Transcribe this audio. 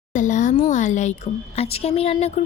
আসসালামু আলাইকুম। আজকে আমি রান্না করব।